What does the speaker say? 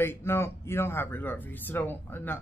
Wait, no, you don't have resort fees, so don't.